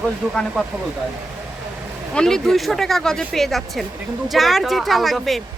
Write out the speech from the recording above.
দোকানে কথা বলতে হয় না। অনলি 200 টাকা গজে পেয়ে যাচ্ছেন। যার যেটা লাগবে।